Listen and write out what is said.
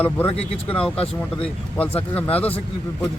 వాళ్ళు బుర్రకెక్కించుకునే అవకాశం ఉంటుంది. వాళ్ళు చక్కగా మేధాశక్తిని పెంపొందించు.